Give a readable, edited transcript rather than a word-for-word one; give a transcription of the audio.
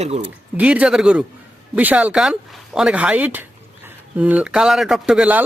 গরু। গির জাতের গরু, বিশাল কান, অনেক হাইট, কালারে টকটকে লাল।